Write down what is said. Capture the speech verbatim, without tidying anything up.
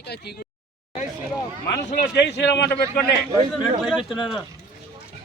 మనసులో జై శ్రీరామ్ అంటే పెట్టుకోండి.